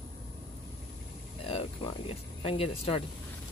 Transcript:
Oh, come on, yes, if I can get it started.